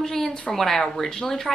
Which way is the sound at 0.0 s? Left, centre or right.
Centre.